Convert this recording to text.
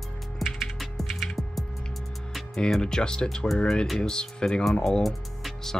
And adjust it to where it is fitting on all sides.